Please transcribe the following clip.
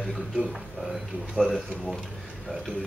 We could do to further promote tourism.